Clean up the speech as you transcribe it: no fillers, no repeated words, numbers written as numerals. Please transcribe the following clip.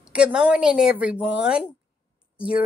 Good morning, everyone. You're